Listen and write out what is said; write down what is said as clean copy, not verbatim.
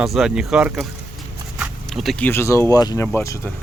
На задніх арках. Отакі вже зауваження, бачите.